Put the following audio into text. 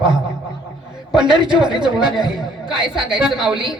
पहा, पंढरीची वारी जवळ आली आहे. काय सांगायचं माऊली?